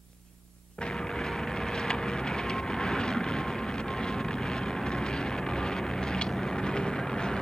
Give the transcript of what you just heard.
(no speech)